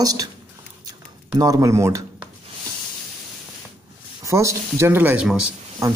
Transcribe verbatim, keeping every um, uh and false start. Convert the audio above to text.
First, normal mode. First, generalized mass. I'm